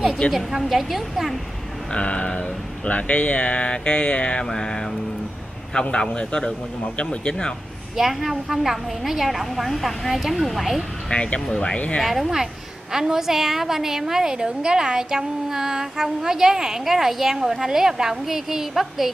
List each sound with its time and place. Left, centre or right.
0.3 s a woman's voice: centre
1.9 s mantra: left
7.0 s speech: centre
7.9 s a woman's voice: centre
11.1 s mantra: left
11.5 s speech: centre
12.0 s a woman's voice: centre